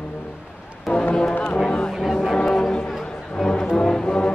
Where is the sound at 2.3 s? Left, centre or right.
Centre.